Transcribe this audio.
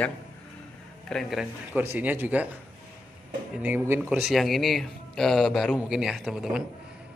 Keren-keren. Kursinya juga. Ini mungkin kursi yang ini baru mungkin ya teman-teman.